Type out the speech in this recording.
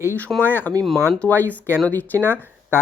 এই সময় আমি মান্থ ওয়াইজ কেন দিচ্ছি না? তার